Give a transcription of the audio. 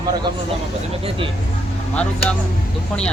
તમારા ગામનું નામ આપો, તમે ક્યાંથી? મારું ગામ ધુફણિયા.